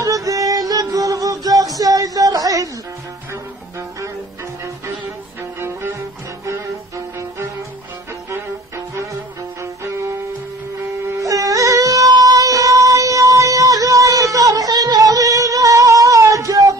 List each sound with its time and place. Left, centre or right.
0.0 s music: right
5.6 s cello: right
8.3 s music: right
11.1 s music: right